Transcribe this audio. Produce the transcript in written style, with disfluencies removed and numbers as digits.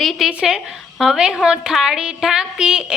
દીધી છે. હવે હું થાળી ઢાંકી.